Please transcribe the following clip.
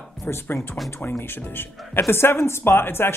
For spring 2020 niche edition. At the 7th spot, it's actually